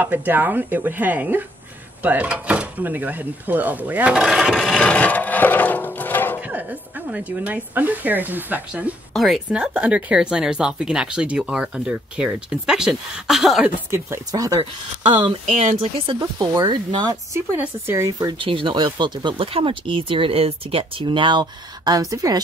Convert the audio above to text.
Drop it down, it would hang, but I'm going to go ahead and pull it all the way out because I want to do a nice undercarriage inspection. All right, so now that the undercarriage liner is off, we can actually do our undercarriage inspection, or the skid plates rather. And like I said before, not super necessary for changing the oil filter, but look how much easier it is to get to now. So if you're in a